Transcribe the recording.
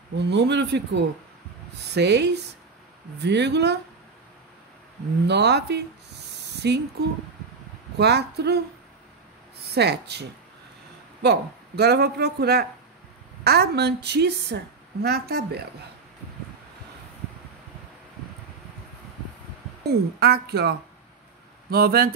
O número ficou 6,9547. Bom, agora eu vou procurar a mantissa na tabela. 1, aqui ó, 90.